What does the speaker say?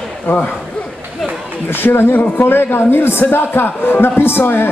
Još jedan njegov kolega Nil Sedaka napisao je.